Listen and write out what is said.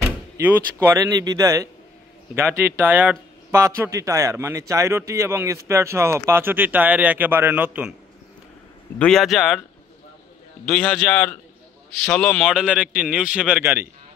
Use করেনি বিদায় গাড়িটির টায়ার 5টি টায়ার, মানে 4টি এবং স্পেয়ার সহ 5টি টায়ারই একেবারে নতুন। 2016 মডেলের একটি নিউ শেপের গাড়ি।